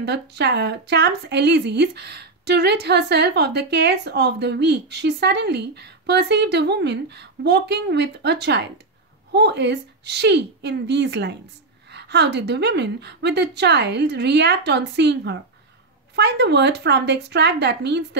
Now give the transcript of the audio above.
The Champs Elysees to rid herself of the cares of the week, she suddenly perceived a woman walking with a child. Who is she in these lines? How did the woman with the child react on seeing her? Find the word from the extract that means the